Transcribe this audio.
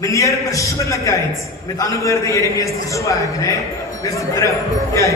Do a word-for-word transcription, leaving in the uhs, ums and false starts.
Meneer Persoonlikheid. Met ander woorde, jy het die meeste swag, né? Meeste drip. Kyk.